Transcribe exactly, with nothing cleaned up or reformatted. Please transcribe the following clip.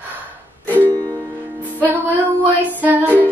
Feel wiser.